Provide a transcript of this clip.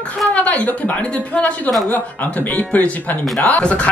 카랑하다 이렇게 많이들 표현하시더라고요. 아무튼 메이플 지판입니다. 그래서.